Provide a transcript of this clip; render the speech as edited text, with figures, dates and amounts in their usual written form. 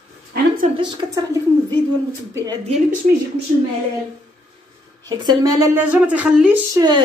أنا ما تنبغيش نكثر عليكم الفيديو المتبعات ديالي باش ما يجيكمش الملل، حيت الملل لا جا ما تيخليش.